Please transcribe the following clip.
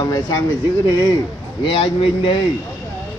Mày sang mày giữ đi, nghe anh Minh đi.